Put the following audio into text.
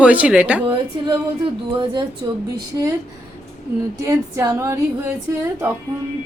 হয়েছিল এটা? হয়েছিল বলতে 2024-এর 10th জানুয়ারি হয়েছে তখন।